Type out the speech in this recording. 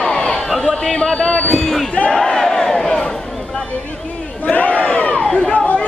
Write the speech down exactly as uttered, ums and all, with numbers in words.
भगवती माता की। देवी की।